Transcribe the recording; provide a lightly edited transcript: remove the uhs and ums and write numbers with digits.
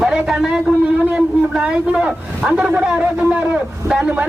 అనేక నాయకులు, యూనియన్ నాయకులు అందరూ కూడా ఆ రోజు ఉన్నారు. దాన్ని.